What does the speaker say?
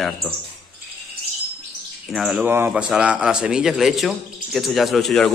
Harto. Y nada, luego vamos a pasar a las semillas que le he hecho, que esto ya se lo he hecho yo a.